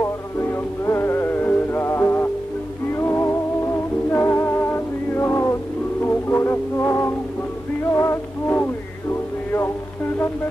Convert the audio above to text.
Diosera, y un adiós tu corazón dio a su ilusión.